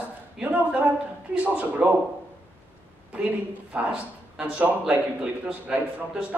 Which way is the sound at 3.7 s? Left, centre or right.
Centre.